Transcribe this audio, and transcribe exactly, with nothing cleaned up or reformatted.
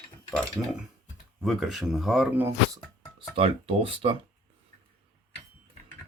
Так, ну, викрашено гарно, сталь товста.